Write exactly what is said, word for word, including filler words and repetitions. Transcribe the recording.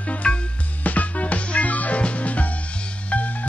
(no speech)